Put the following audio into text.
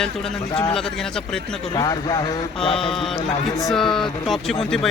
थोडं नंदीची मुलाखत घेण्याचा प्रयत्न करू. नक्कीच टॉपची कोणती बैल.